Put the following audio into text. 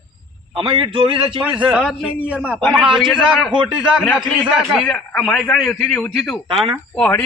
અમે ઈટ જોવી છે, ચીવી છે. સહજ નહીં યાર માપા. આમ સાચી છે કે ખોટી છે કે નકલી છે કે? આ માઈક જાણે એવું થયું, એવું થયું. તાણ? ઓ હળી.